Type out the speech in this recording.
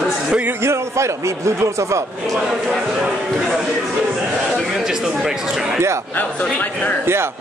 You don't have to fight him. He blew himself up. So he just still breaks the string, right? Yeah. Oh, so it's my turn. Yeah.